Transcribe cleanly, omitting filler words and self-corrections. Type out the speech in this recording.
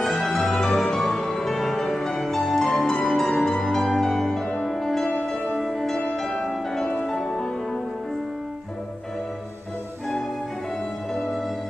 (no speech)